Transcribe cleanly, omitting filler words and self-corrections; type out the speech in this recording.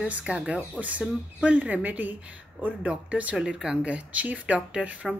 ஒரு simple remedy ஒரு doctor சொல்லியிருக்காங்க, chief doctor from.